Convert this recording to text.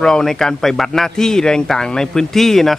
เราในการปฏิบัติหน้าที่แรงต่างในพื้นที่นะ